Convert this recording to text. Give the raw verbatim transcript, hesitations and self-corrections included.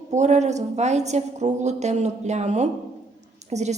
Пора розвивається в круглу темну пляму з.